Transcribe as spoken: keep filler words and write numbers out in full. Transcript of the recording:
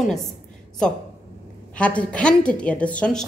So, hattet, kanntet ihr das schon?